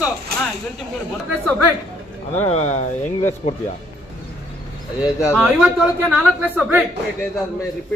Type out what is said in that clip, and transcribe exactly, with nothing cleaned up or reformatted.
Less bait. ಅಂದ್ರೆ ಹೆಂಗ್ less ಕೊಡ್ತೀಯಾ? ಐವತ್ತೇಳಕ್ಕೆ ನಾಲ್ಕು ಲೆಸ್ಸು ಬೇಟ್.